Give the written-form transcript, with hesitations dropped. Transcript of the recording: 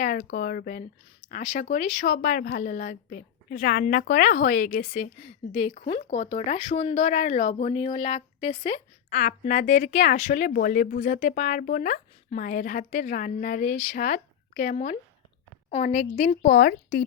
Share করবেন। আশা করি সবার ভালো লাগবে। রান্না করা হয়ে গেছে, দেখুন কতটা সুন্দর আর লোভনীয় লাগতেছে। আপনাদেরকে আসলে বলে বোঝাতে পারবো না মায়ের হাতের রান্নার এই স্বাদ কেমন। অনেক দিন পর।